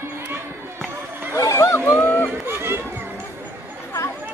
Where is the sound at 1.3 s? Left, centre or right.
Left.